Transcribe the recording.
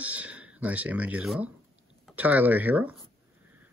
Nice image as well. Tyler Herro.